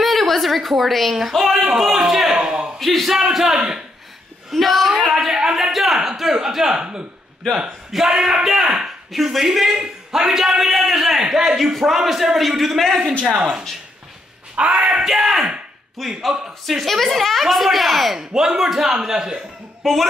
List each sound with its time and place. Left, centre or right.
0.0 s a woman's voice: centre
2.8 s speech: centre
3.1 s a man's voice: centre
5.1 s a sound: centre
5.9 s a man's voice: centre
7.4 s a man's voice: centre
7.9 s a man's voice: centre
9.1 s a man's voice: centre
13.4 s a man's voice: centre
14.7 s a man's voice: centre
18.3 s a man's voice: centre
19.8 s speech: centre